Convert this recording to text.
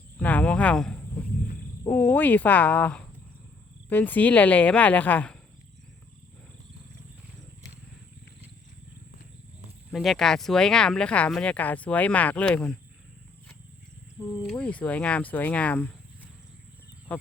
น้ำของเฮา อุ้ย ฟ้าเป็นสีแหล่ๆ มาเลยค่ะ บรรยากาศสวยงามเลยค่ะ บรรยากาศสวยมากเลยพุ่น อุ้ย สวยงาม สวยงาม